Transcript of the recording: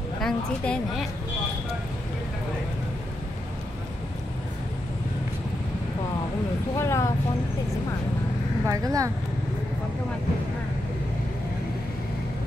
Nang chi te ne. Wa, kum thu la phone te si ma. Bai ka la. Phone tu ma te ma.